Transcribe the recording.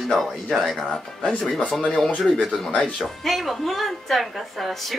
んだ方がいいんじゃないかなと。何しても今そんなに面白いイベントでもないでしょ。ね、今モナンちゃんがさ主